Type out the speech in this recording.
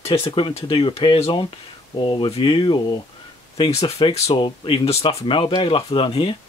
Test equipment to do repairs on, or review, or things to fix, or even just stuff for mailbag like I've done here.